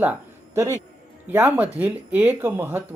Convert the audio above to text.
तरी यामधील एक महत्त्व.